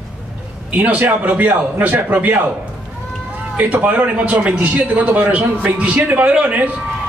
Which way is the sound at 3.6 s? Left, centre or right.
Right.